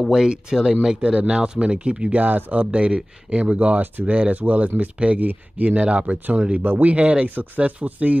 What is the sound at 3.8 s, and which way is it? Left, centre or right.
Speech, right.